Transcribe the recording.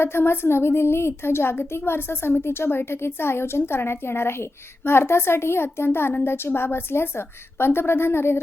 प्रथमच नवी दिल्ली इथं जागतिक वारसा समितीच्या बैठकीचं आयोजन करण्यात येणार आहे. भारतासाठी ही अत्यंत आनंदाची बाब असल्याचं पंतप्रधान नरेंद्र.